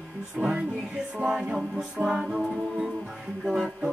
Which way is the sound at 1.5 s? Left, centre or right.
Centre.